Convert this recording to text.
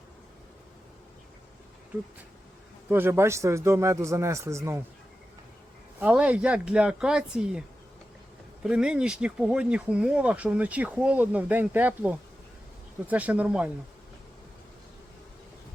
Тут теж, бачите, ось до меду занесли знов. Але як для акації, при нинішніх погодних умовах, що вночі холодно, вдень тепло, то це ще нормально.